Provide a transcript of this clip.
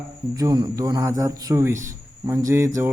जून 2024 म्हणजे जवळ.